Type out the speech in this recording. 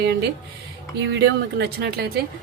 చేయండి. ఈ వీడియో మీకు నచ్చినట్లయితే.